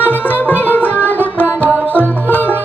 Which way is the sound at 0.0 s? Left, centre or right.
Left.